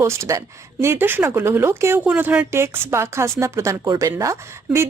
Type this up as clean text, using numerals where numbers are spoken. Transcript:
Post দেন। নির্দেশনাগুলো হলো, কেউ কোনো ধরনের ট্যাক্স বা খাজনা প্রদান করবেন না।